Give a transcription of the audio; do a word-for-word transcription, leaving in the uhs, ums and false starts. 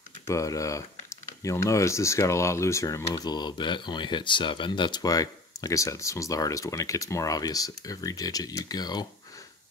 But uh, you'll notice this got a lot looser and it moved a little bit when we hit seven. That's why, like I said, this one's the hardest one. It gets more obvious every digit you go.